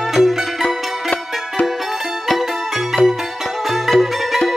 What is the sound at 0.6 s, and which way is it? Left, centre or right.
Music, left.